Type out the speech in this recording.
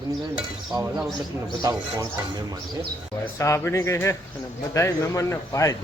બની જાય ને એટલે પાવા જાવ એટલે તમને બતાવું કોણ કોણ મહેમાન છે. હવે ચા બની ગઈ છે અને બધાય મહેમાનને પાઈ.